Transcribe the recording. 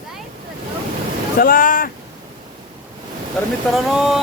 चला तर मित्रांनो.